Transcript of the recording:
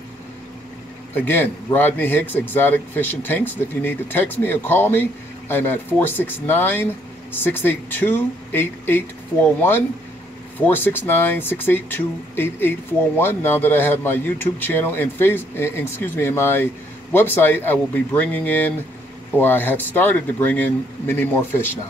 Again, Rodney Hicks, Exotic Fish and Tanks. If you need to text me or call me, I'm at 469-682-8841. 469-682-8841. Now that I have my YouTube channel and my website, I will be bringing in, or I have started to bring in many more fish now.